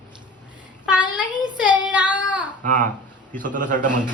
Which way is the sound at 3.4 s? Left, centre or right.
Right.